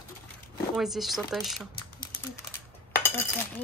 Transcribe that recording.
Ой, здесь что-то еще.